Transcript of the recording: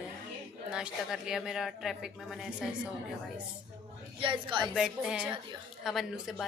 नाश्ता कर लिया मेरा, ट्रैफिक में मैंने ऐसा ऐसा हो गया गाइस। अब बैठते हैं हम अन्नू से बात।